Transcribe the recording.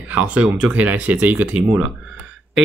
好，所以我们就可以来写这一个题目了。